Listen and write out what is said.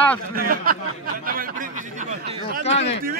Andava il brindisi di Matteo. Cane.